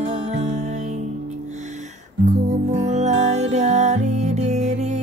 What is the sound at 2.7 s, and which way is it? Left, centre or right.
Music, right.